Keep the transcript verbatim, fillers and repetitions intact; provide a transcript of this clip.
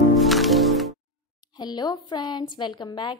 Hello friends, welcome back.